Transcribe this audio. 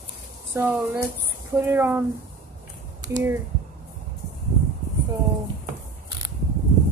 So let's put it on here. So.